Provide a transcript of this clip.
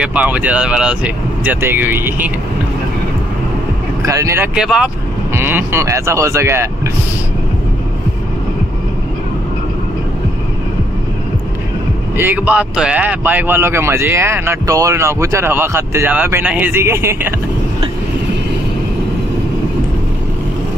पाँव जरा बड़ा से जते भी घर नहीं रखे पाप। ऐसा हो सका है। एक बात तो है, बाइक वालों के मजे हैं ना, टोल ना कुछ, और हवा खाते जावा बिना एसी के।